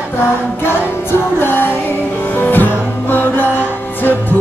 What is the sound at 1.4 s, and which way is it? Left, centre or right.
Music, left.